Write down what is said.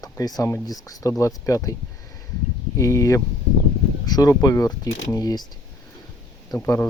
Такий самий диск 125. І шуруповерт їхній є. Тепер.